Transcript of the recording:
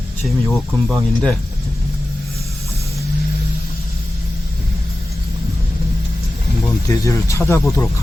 지금 요 근방인데 한번 돼지를 찾아보도록.